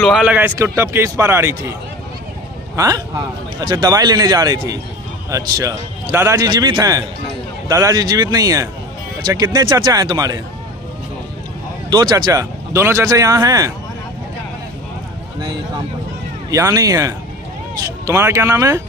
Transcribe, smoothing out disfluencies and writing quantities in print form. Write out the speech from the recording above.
लोहा लगा इसके टप के इस पार आ रही थी। हाँ? हाँ। अच्छा, दवाई लेने जा रही थी। अच्छा, दादाजी जीवित हैं? नहीं। दादाजी जीवित नहीं हैं। अच्छा, कितने चाचा हैं तुम्हारे? दो चाचा। दोनों चाचा यहाँ हैं? नहीं, काम पर। यहाँ नहीं है। तुम्हारा क्या नाम है?